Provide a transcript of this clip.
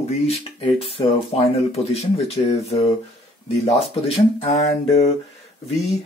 Reached its final position, which is the last position, and we